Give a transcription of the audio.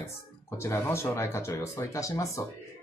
こちらの将来価値を予想いたしますと、